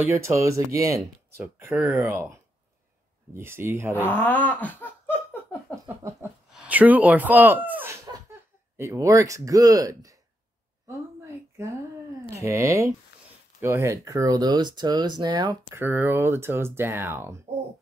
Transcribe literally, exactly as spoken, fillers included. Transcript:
Your toes again. So curl. You see how they... Ah. True or false? It works good. Oh my God. Okay. Go ahead. Curl those toes now. Curl the toes down. Oh.